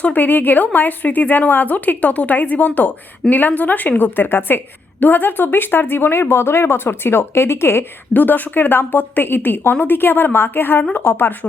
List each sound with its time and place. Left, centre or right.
0.0 s speech: left
8.1 s a woman's voice: left